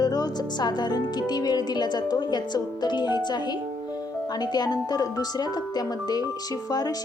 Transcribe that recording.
दररोज साधारण किती वेळ दिला जातो याचं उत्तर लिहायचं आहे. आणि त्यानंतर दुसऱ्या तक्त्यामध्ये शिफारशी.